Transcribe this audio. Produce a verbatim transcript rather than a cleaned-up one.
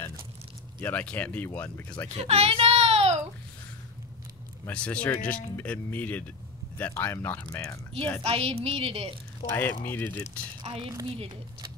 Yet I can't be one because I can't do I this. know! My sister just admitted that I am not a man. That Yes, I admitted it. I admitted it. I admitted it.